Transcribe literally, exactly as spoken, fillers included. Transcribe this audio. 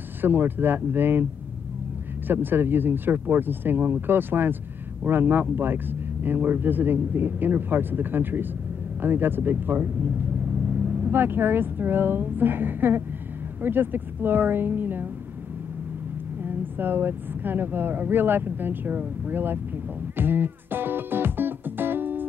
Similar to that in vein, except instead of using surfboards and staying along the coastlines, we're on mountain bikes and we're visiting the inner parts of the countries. I think that's a big part. Vicarious thrills. We're just exploring, you know. And so it's kind of a, a real-life adventure of real-life people.